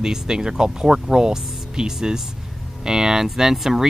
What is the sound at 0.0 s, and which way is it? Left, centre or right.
Speech, centre.